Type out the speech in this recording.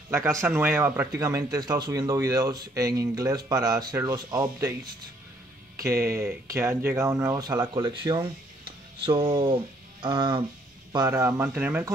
La casa nueva, prácticamente he estado subiendo videos en inglés para hacer los updates que han llegado nuevos a la colección. So, para mantenerme en